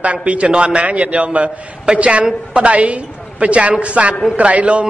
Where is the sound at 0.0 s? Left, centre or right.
Right.